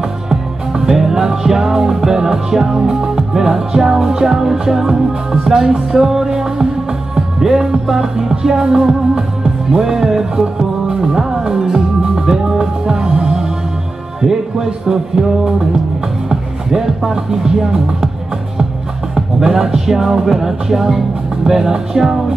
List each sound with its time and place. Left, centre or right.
0.3 s music: centre
11.3 s music: right
19.1 s music: centre